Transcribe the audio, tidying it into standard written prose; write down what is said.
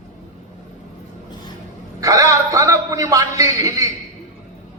खऱ्या अर्थानं कुणी मांडली, लिहिली.